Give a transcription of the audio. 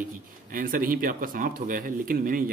Answer यहीं पे आपका समाप्त हो गया है, लेकिन मैंने।